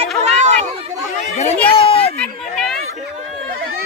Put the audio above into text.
Hawakan. Ganun yun! Hawakan mo na.